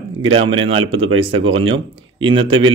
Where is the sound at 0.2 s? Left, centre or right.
Right.